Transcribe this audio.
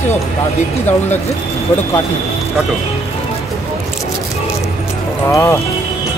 তা দেখতেই দারুণ লাগছে, ওটা কাটি। কাটো। আহ।